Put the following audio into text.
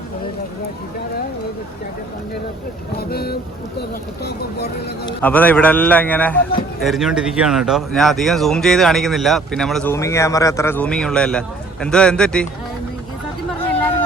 അപ്പോൾ ദാ ഇവിടെ എല്ലാം ഇങ്ങനെ എരിഞ്ഞുകൊണ്ടിരിക്കുകയാണ് കേട്ടോ. ഞാൻ അധികം സൂം ചെയ്ത് കാണിക്കുന്നില്ല. പിന്നെ നമ്മുടെ സൂമിങ് ക്യാമറ അത്ര സൂമിങ് ഉള്ളതല്ല. എന്ത് പറ്റി? സത്യം പറഞ്ഞ എല്ലാരും.